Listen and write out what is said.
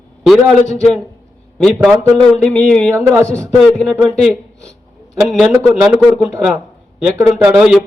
మీరే ఆలోచించేయండి. మీ ప్రాంతంలో ఉండి మీ అందరూ ఆశీస్సుతో ఎదిగినటువంటి నన్ను కోరుకుంటారా? ఎక్కడుంటాడో,